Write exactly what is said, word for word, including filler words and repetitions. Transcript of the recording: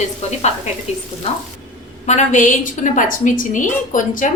చేసుకొని పక్కకైతే తీసుకుందాం. మనం వేయించుకున్న పచ్చిమిర్చిని కొంచెం.